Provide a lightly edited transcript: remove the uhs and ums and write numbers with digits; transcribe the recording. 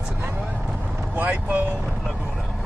What's the name of it? Huaypo Laguna.